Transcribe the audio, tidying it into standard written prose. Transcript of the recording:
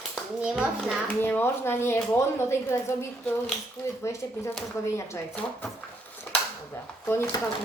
Nie można. Nie można, nie wolno. Ten, kto tak zrobi, to zyskuje 25 lat pozbawienia. Czekaj, co? Dobra, to nie pokażę.